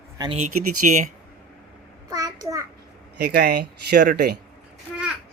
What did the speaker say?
आणि ही कितीची आहे? 5ला. हे काय शर्ट आहे? हा.